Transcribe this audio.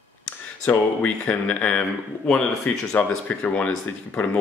So we can, one of the features of this particular one is that you can put a